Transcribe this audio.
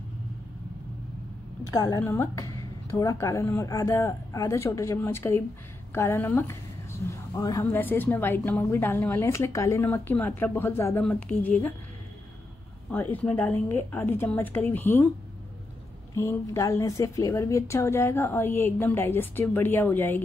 काला नमक, थोड़ा काला नमक, आधा छोटा चम्मच करीब काला नमक। और हम वैसे इसमें वाइट नमक भी डालने वाले हैं, इसलिए काले नमक की मात्रा बहुत ज़्यादा मत कीजिएगा। और इसमें डालेंगे आधी चम्मच करीब हींग। हींग डालने से फ्लेवर भी अच्छा हो जाएगा और ये एकदम डाइजेस्टिव बढ़िया हो जाएगी।